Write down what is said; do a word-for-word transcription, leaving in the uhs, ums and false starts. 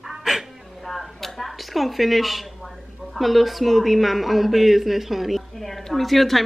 Just gonna finish my little smoothie, my own business, honey. Let me see what time.